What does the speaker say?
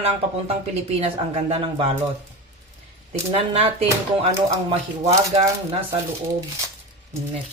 Ng papuntang Pilipinas, ang ganda ng balot. Tignan natin kung ano ang mahiwagang nasa loob nito.